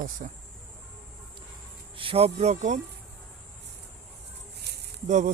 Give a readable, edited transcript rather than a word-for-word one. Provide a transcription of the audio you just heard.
আছে, সব রকম ব্যবস্থা।